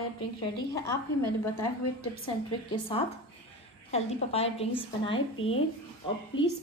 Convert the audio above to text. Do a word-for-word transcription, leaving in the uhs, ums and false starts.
Drink ready है। आप भी मैंने बताए हुए tips and trick के साथ healthy papaya drinks बनाएं, पिएं और प्लीज़।